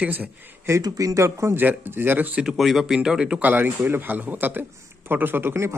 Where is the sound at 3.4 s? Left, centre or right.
Right.